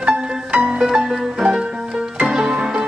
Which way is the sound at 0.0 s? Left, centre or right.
Right.